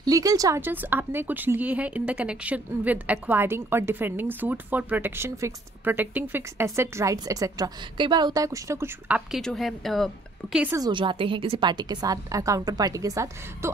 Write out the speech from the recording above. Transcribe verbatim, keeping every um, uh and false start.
Legal charges आपने कुछ लिए हैं in the connection with acquiring or defending suit for protection fix protecting fix asset rights etcetera. कई बार होता है कुछ ना कुछ आपके जो है केसेस हो जाते हैं किसी पार्टी के साथ, काउंटर पार्टी के साथ, तो।